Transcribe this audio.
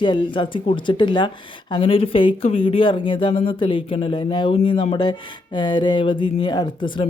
സച്ചി കുടിച്ചിട്ടില്ല, അങ്ങനെ ഒരു ഫേക്ക് വീഡിയോ ഇറങ്ങിയതാണെന്ന് തെളിയിക്കണമല്ലോ. അതിനാവും ഇനി നമ്മുടെ രേവതി ഇനി അടുത്ത് ശ്രമിക്കും.